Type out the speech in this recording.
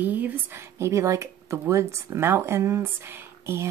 Leaves, maybe like the woods, the mountains, and